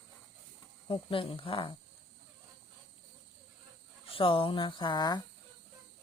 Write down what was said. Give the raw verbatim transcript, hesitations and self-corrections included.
หกหนึ่งค่ะ สองนะคะ